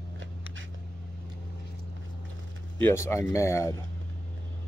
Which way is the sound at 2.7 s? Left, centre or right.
Centre.